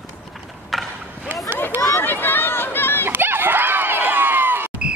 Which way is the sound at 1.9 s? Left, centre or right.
Left.